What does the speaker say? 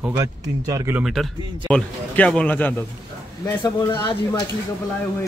होगा 3-4 किलोमीटर। बोल क्या बोलना चाहता था? मैं ऐसा बोल रहा, आज हिमाचली कपल आए हुए।